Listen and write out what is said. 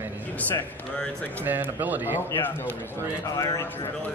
Sick. Where it's like And then ability. Yeah. Oh, I already drew it.